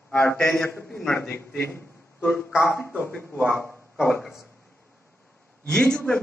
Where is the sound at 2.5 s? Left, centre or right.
Centre.